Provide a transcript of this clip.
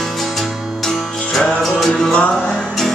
Just traveling light.